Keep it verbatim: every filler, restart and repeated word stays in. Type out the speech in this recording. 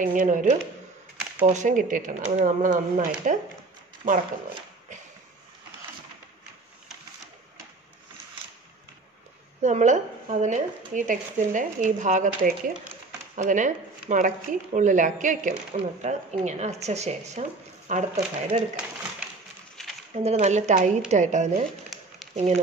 ഇങ്ങനൊരു പോർഷൻ കിട്ടിയിട്ടുണ്ട്. അതിനെ നമ്മൾ നന്നായിട്ട് മടക്കുന്നു. നമ്മൾ അതിനെ ഈ ടെക്സ്റ്റിന്റെ ഈ ഭാഗത്തേക്ക് അതിനെ മടക്കി ഉള്ളിലാക്കി വയ്ക്കണം. എന്നിട്ട് ഇങ്ങനെ വച്ച ശേഷം അടുത്ത സൈഡ് എടുക്കാം. എന്നിട്ട് നല്ല ടൈറ്റായിട്ട് അതിനെ ഇങ്ങനെ.